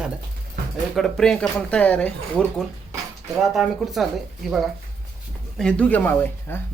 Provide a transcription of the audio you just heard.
झालं. इकडं प्रियंका पण तयार आहे उरकून. तर आता आम्ही कुठं चाललोय हे बघा, हे दुग्या माव आहे. हा.